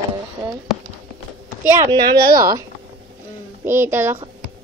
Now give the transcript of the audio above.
ฮะ ที่อาบน้ำแล้วเหรอ นี่ตัวละคร